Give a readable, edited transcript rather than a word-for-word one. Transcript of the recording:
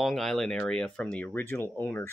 Long Island area from the original owner.